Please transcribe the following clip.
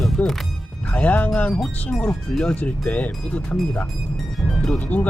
다양한 호칭으로 불려질 때 뿌듯합니다. 그리고 누군가.